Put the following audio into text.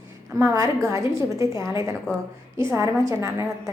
మా వారు గాజులు చెబితే తేలేదనుకో, ఈసారి మా చిన్నాన్న వస్తాడు.